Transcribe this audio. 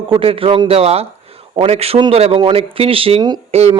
Coated রং দেওয়া, অনেক সুন্দর এবং অনেক ফিনিশিং এই।